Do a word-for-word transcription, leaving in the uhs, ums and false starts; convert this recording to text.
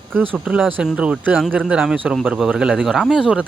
சுற்றுலா சென்று விட்டு அங்கிருந்து ராமேஸ்வரம் வருபவர்கள் அதிகம். ராமேஸ்வரத்துக்கு.